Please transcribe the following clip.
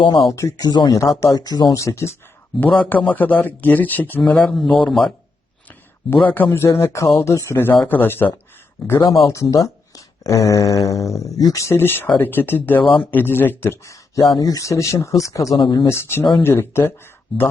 316, 317, hatta 318. Bu rakama kadar geri çekilmeler normal. Bu rakam üzerine kaldığı sürece arkadaşlar gram altında yükseliş hareketi devam edecektir. Yani yükselişin hız kazanabilmesi için öncelikle daha